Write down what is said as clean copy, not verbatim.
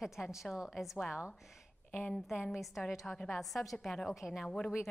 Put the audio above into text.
potential as well. And then we started talking about subject matter. Okay, now what are we